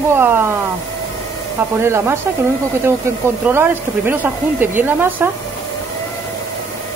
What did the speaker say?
A poner la masa, que lo único que tengo que controlar es que primero se junte bien la masa.